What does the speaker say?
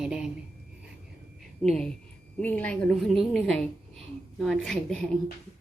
แดงเลย เหนื่อย วิ่งไล่คนนู้นคนนี้เหนื่อย นอนไข่แดง